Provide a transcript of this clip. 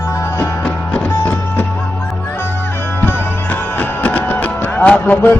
ปรบมือ